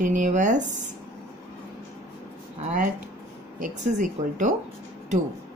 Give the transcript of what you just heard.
Continuous at x is equal to 2.